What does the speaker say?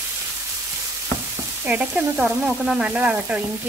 ഇടയ്ക്കൊന്ന് തുറന്നു നോക്കുന്നത് നല്ലതാണ് കേട്ടോ. ഇൻ